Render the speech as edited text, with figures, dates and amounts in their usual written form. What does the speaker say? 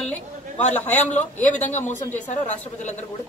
వాళ్ళ హయాంలో ఏ విధంగా మోసం చేశారో రాష్ట్ర ప్రజలందరూ కూడా.